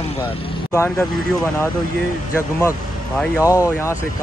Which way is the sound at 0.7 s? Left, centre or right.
Centre.